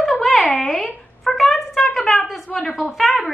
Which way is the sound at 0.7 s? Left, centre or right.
Centre.